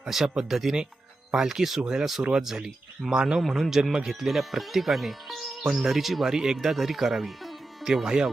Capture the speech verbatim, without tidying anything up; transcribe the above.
अशा पद्धतीने पालखी सोहळ्याला सुरुवात झाली. मानव म्हणून जन्म घेतलेल्या प्रत्येकाने पंढरीची वारी एकदा तरी करावी, तेव्हा या.